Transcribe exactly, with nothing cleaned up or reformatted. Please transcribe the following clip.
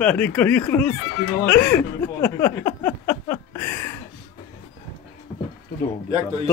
Шарикові хруст. Як то?